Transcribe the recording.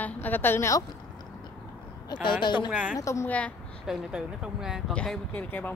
Từ từ nè Út. Từ từ tung ra. Nó tung ra. Từ từ nó tung ra. Còn cây kia là cây bông.